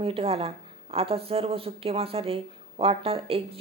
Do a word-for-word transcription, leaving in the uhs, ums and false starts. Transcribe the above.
मीठ घाला. आता सर्व सुके मसाले वाटणात एक.